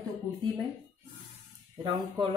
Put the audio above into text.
तो कुर्ती में round collar.